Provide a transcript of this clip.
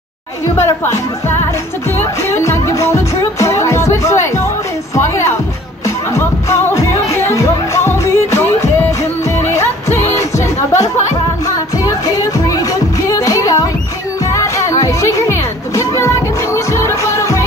Do a butterfly. Decided to dip, and now you want a trip. All right, switch ways. Walk it out. I'm up on him, he up on me. Don't pay him any attention. Now butterfly. My tears, 3 good years. There you go. All right, shake your hand. If you like it, then you should've put a ring.